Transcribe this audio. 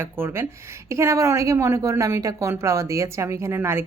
করবেন। এখানে আবার অনেকে মনে করেন আমি এটা কর্নফ্লাওয়ার দিয়েছি, আমি এখানে নারিকেল।